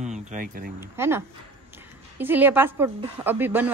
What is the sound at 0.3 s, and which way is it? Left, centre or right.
Speech, right.